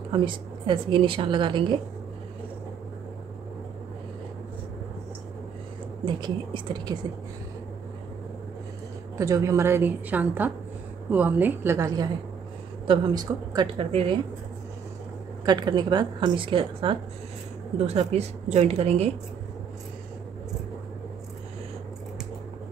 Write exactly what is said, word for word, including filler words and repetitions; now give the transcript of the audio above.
हम इस ऐसे ही निशान लगा लेंगे। देखिए इस तरीके से। तो जो भी हमारा निशान था वो हमने लगा लिया है। तो अब हम इसको कट कर दे रहे हैं। कट करने के बाद हम इसके साथ दूसरा पीस जॉइंट करेंगे।